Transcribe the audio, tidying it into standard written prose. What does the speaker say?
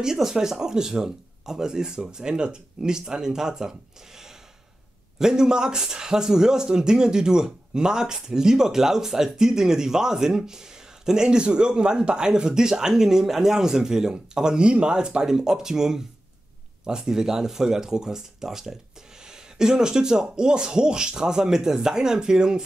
Ihr das vielleicht auch nicht hören, aber es ist so, es ändert nichts an den Tatsachen. Wenn du magst, was du hörst und Dinge, die du magst, lieber glaubst als die Dinge, die wahr sind, dann endest du irgendwann bei einer für dich angenehmen Ernährungsempfehlung, aber niemals bei dem Optimum, was die vegane Vollwertrohkost darstellt. Ich unterstütze Urs Hochstrasser mit seiner Empfehlung.